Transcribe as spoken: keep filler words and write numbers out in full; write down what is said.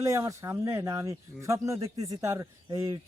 আমার সামনে না আমি স্বপ্ন দেখতেছি তার এই।